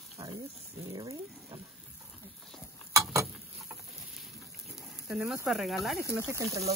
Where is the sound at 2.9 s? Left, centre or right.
Right.